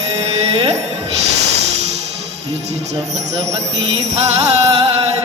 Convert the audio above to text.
तुझी चमचमती थार.